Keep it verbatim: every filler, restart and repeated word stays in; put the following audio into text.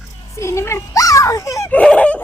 Cinema.